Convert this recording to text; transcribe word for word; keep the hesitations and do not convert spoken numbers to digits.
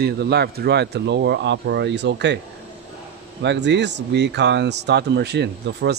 The left, right, lower, upper is okay. Like this, we can start the machine. The first.